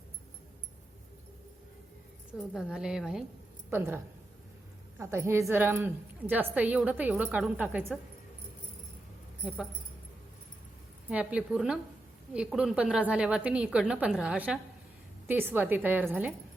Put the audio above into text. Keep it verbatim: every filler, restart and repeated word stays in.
चौदा झाले भाई, पंधरा. आता हे जरा जास्त एवढं तर एवढं काढून टाकायचं. हे पा, हे आपले पूर्ण इकडून पंधरा झाल्या वातीने, इकडनं पंधरा, अशा तीस वाती तयार झाल्या.